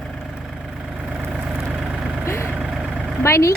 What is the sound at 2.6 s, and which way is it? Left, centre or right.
Vehicle, centre.